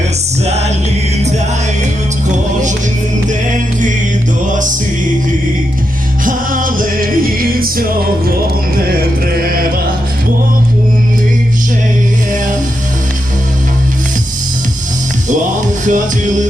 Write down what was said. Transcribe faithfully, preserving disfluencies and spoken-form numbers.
Залітають кожен день відосики, але їм цього не треба, бо у них вже є. Вони хотіли.